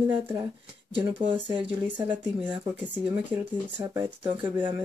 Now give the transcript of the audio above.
Atrás. Yo no puedo ser Yulisa la tímida, porque si Dios me quiere utilizar para esto, tengo que olvidarme.